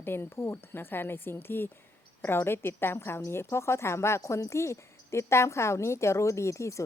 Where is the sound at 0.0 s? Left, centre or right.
Left.